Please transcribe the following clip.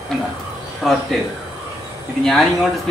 എന്താ പ്രൊജക്റ്റ് ചെയ്തു. ഇത് ഞാനിങ്ങോട്ട്.